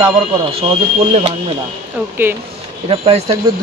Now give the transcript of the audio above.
Rubber করা, সহজে পড়লে ভাঙবে না। ওকে, এটা প্রাইস থাকবে।